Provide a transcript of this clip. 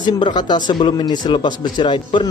Azim berkata sebelum ini selepas bercerai pernah